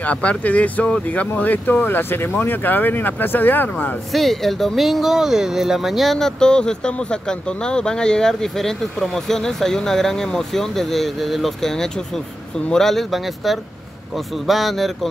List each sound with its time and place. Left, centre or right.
0.0 s speech: left
4.1 s speech: centre